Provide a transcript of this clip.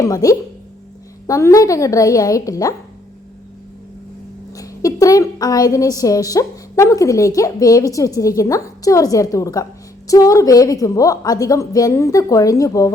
മതി. നന്നായിട്ടങ്ങ് ഡ്രൈ ആയിട്ടില്ല. ഇത്രയും ആയതിനു ശേഷം നമുക്കിതിലേക്ക് വേവിച്ച് വെച്ചിരിക്കുന്ന ചോറ് ചേർത്ത് കൊടുക്കാം. ചോറ് വേവിക്കുമ്പോൾ അധികം വെന്ത് കുഴഞ്ഞു.